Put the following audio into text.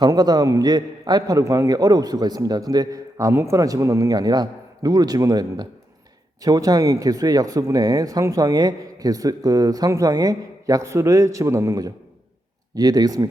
간혹가다 문제 알파를 구하는 게 어려울 수가 있습니다. 근데 아무거나 집어넣는 게 아니라 누구를 집어넣어야 된다? 최고차항의 계수의 약수분의 상수항의 계수, 그 상수항의 약수를 집어넣는 거죠. 이해되겠습니까?